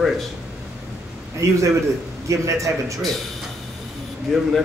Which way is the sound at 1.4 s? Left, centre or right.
Right.